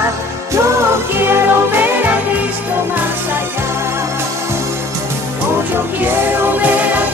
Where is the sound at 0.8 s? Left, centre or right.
Right.